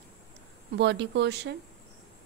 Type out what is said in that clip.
Body portion.